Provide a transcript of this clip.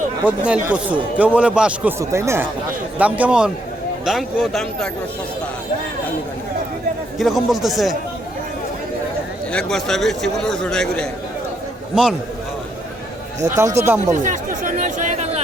পদনাইল কচু, কেউ বলে বাঁশ কচু, তাই না? দাম কেমন? দাম তো একবার সস্তা। কিরকম বলতেছে? এক বস্তা বেচছি 1500 টাকা করে। মন? তাহলে তো দাম বলে।